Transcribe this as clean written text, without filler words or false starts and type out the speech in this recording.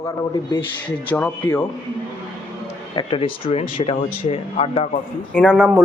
মোটামুটি বেশ জনপ্রিয় একটা রেস্টুরেন্ট, সেটা হচ্ছে আড্ডা কফি। এনার নাম।